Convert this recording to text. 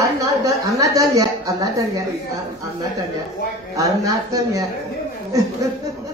I'm not done. I'm not done yet. I'm not done yet. I'm not done yet. I'm not done yet.